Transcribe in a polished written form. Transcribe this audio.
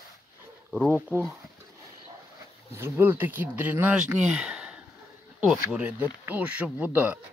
Року зробили такі дренажні отвори для того, щоб вода.